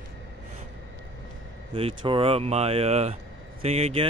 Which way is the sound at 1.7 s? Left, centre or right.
Right.